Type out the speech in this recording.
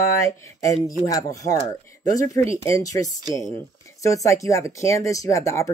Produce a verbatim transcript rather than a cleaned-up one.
and you have a heart. Those are pretty interesting. So it's like you have a canvas, you have the opportunity.